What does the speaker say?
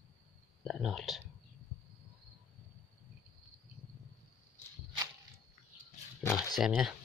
Đã nọt. Rồi xem nhé.